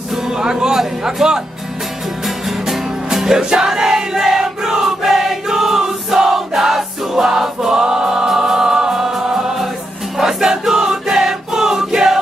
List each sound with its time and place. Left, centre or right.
0.3 s speech: centre
2.2 s music: centre
3.3 s crowd: right
4.2 s a sound: centre
4.8 s choir: centre
9.3 s music: centre
10.1 s choir: centre